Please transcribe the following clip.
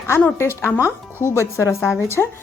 આનો ટેસ્ટ આમાં ખૂબ જ સરસ આવે છે.